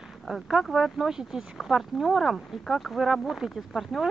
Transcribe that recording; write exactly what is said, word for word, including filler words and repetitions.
Э, как вы относитесь к партнерам и как вы работаете с партнерами?